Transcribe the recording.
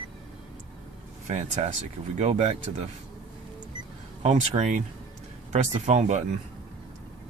Fantastic. If we go back to the home screen, press the phone button.